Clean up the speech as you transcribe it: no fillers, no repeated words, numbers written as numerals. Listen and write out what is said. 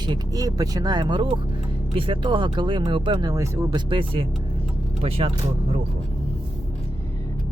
І починаємо рух після того, коли ми упевнились у безпеці початку руху.